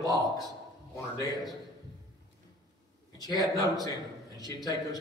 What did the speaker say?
Box on her desk. And she had notes in them, and she'd take those